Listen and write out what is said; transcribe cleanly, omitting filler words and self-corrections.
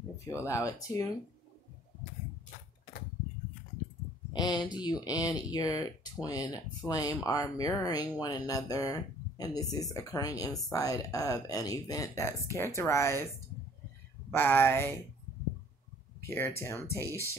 if you allow it to. And you and your twin flame are mirroring one another, and this is occurring inside of an event that's characterized by pure temptation.